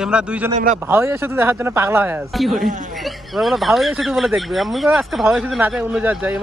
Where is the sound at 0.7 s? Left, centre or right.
Centre.